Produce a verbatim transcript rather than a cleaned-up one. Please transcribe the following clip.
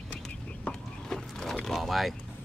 Rồi bò bay.